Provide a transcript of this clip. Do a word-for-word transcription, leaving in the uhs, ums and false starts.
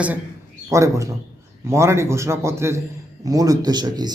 আছে, পরের প্রশ্ন, মহারানী ঘোষণাপত্রের মূল উদ্দেশ্য কী?